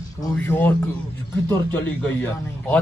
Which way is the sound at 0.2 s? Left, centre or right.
Centre.